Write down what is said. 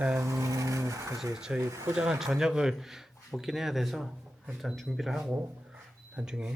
일단 이제 저희 포장한 저녁을 먹긴 해야 돼서 일단 준비를 하고 나중에.